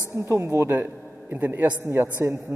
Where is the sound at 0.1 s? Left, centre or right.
Right.